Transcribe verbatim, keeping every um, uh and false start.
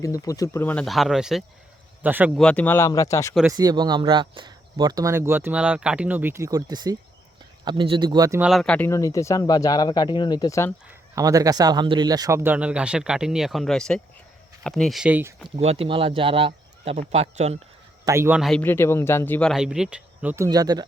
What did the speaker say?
কিন্তু প্রচুর পরিমাণে ধার রয়েছে। দর্শক, গুয়াতেমালা আমরা চাষ করেছি এবং আমরা বর্তমানে গুয়াতেমালার কাটিনও বিক্রি করতেছি। আপনি যদি গুয়াতেমালার কাটিনও নিতে চান বা জারার কাটিনও নিতে চান, আমাদের কাছে আলহামদুলিল্লাহ সব ধরনের ঘাসের কাটিনই এখন রয়েছে। আপনি সেই গুয়াতেমালা, জারা, তারপর পাকচং, তাইওয়ান হাইব্রিড এবং জাঞ্জিবার হাইব্রিড নতুন জাতের।